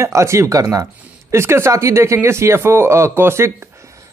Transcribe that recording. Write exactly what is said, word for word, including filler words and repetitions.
Achieve करना। इसके साथ ही देखेंगे C F O Kaushik.